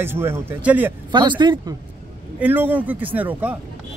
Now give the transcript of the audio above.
हुए होते। चलिए, फलस्तीन इन लोगों को किसने रोका?